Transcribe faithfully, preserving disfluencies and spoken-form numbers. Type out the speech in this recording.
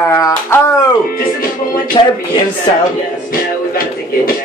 Oh! Champion sound.